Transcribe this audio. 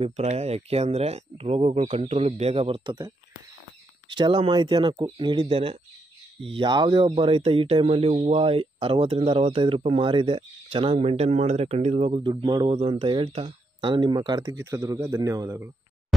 ಅಭಿಪ್ರಾಯ. ಯಾಕೆ ಅಂದರೆ ರೋಗಗಳು ಕಂಟ್ರೋಲಿಗೆ ಬೇಗ ಬರ್ತದೆ. ಇಷ್ಟೆಲ್ಲ ಮಾಹಿತಿಯನ್ನು ನೀಡಿದ್ದೇನೆ. ಯಾವುದೇ ಒಬ್ಬ ರೈತ ಈ ಟೈಮಲ್ಲಿ ಹೂವು 60ರಿಂದ 65 ರೂಪಾಯಿ ಮಾರಿದೆ, ಚೆನ್ನಾಗಿ ಮೇಂಟೈನ್ ಮಾಡಿದ್ರೆ ಖಂಡಿತವಾಗ್ಲೂ ದುಡ್ಡು ಮಾಡ್ಬೋದು ಅಂತ ಹೇಳ್ತಾ ನಾನು ನಿಮ್ಮ ಕಾರ್ತಿಕ್ ಚಿತ್ರದುರ್ಗ. ಧನ್ಯವಾದಗಳು.